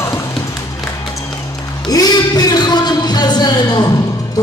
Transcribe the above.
И переходим к хозяину.